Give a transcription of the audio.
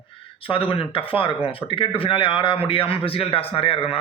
So அது கொஞ்சம் டஃப்பாக இருக்கும். So ticket to finale ஆட முடியாமல் ஃபிசிக்கல் டாஸ்க் நிறையா இருக்கனால.